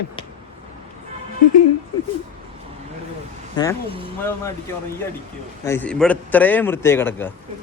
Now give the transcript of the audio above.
ഇവിടെ ഇത്രയും വൃത്തിയായി കിടക്കുക.